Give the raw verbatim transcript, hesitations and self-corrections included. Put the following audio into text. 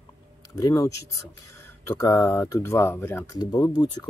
Время учиться. Только тут два варианта. Либо вы будете